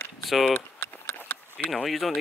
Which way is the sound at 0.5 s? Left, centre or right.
Left.